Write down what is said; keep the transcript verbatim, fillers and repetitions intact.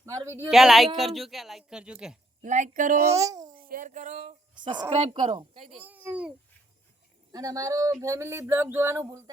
મારો વિડીયો ક્યાં લાઈક કરજો, કે લાઈક કરજો કે. લાઈક કરો, શેર કરો, સબસ્ક્રાઇબ કરો, કહી દે. અને અમારો ફેમિલી બ્લોગ જોવાનું ભૂલતા.